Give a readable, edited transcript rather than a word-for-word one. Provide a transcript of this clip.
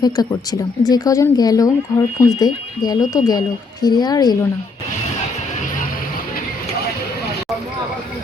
অপেক্ষা করছিলাম। যে কজন গেল ঘর খুঁজতে, গেল তো গেল, ফিরে আর এলো না।